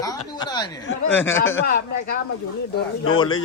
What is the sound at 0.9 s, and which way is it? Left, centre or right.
Speech, left.